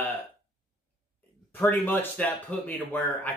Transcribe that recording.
Pretty much that put me to where I